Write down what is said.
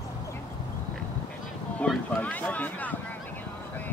45 seconds.